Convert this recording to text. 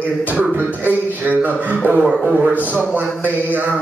Interpretation, or someone may